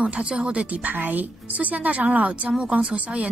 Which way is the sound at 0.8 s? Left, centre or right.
Right.